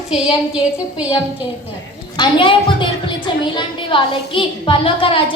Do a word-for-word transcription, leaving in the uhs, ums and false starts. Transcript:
CM చేసి PM చేశారు. అన్యాయపు తీర్పులిచ్చే మీలాంటి వాళ్ళకి పరలోక రాజ్యం.